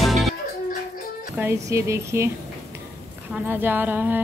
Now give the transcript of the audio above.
Guys ये देखिए खाना जा रहा है।